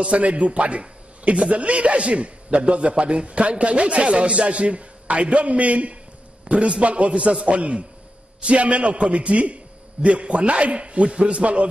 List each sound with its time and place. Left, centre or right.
0.0 s a man's voice: right